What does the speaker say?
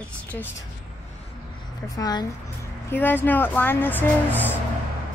It's just for fun. You guys know what line this is?